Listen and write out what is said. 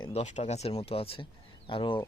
10টা গাছের মতো আছে, আরও।